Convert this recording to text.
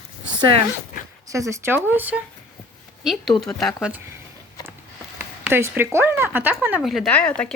Все застягується. І тут вот так вот. Тобто прикольно, а так вона виглядає отак.